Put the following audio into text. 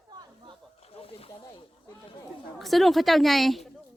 สะดุ้งเขาเจ้าใหญ่